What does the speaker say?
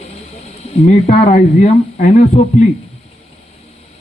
मेटारायझियम ॲनेसोप्ली.